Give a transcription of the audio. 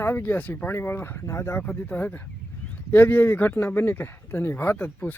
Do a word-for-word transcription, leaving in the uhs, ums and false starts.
આવી ગયા છીએ પાણી વાળવા અને આજે આખો દી તો હે કે એવી એવી ઘટના બની કે તેની વાત જ પૂછ.